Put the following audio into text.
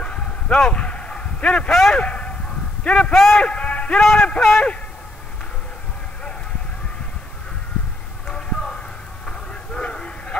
No. Get it, Pay. Get it, Pay. Get on it, Pay.